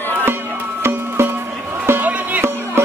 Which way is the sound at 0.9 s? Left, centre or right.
Right.